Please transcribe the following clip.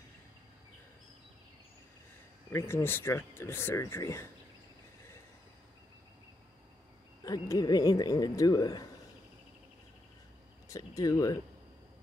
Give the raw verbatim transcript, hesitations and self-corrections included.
Reconstructive surgery. I'd give anything to do it. To do it.